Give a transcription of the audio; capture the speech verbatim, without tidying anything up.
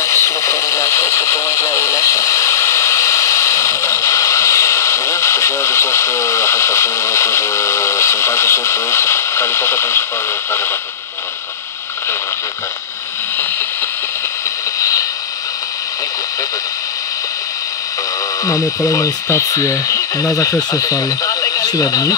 Lucrurile au fost după unghiile așa. Bine, pe final de ceas, hai să aflăm lucruri simpatice, băieți, calitatea principală care v-a plăcut în anul ăsta. Câte una fiecare. Nicu, repede. Mamy kolejną stację na zakresie fal średnich.